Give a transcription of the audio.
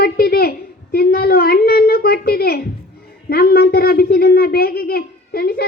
ಕೊಟ್ಟಿದೆ, ತಿನ್ನಲು ಹಣ್ಣನ್ನು ಕೊಟ್ಟಿದೆ. ನಮ್ಮಂತರ ಬಿಸಿಲಿನ ಬೇಗೆಗೆ ತಣಿಸಲು.